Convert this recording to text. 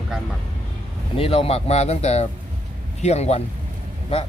การหมัก อันนี้เราหมักมาตั้งแต่ เที่ยงวัน ณ.